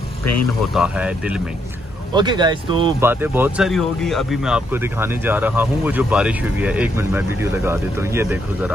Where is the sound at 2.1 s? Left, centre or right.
Centre.